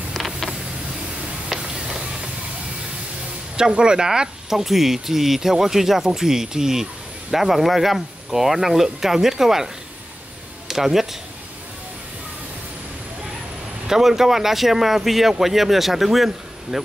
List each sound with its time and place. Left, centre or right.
0.1 s a sound: centre
1.5 s a sound: centre
3.5 s speech: right
4.5 s speech: centre
10.7 s speech: centre
13.8 s speech: centre